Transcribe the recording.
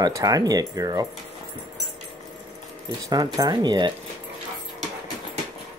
Not time yet, girl. It's not time yet.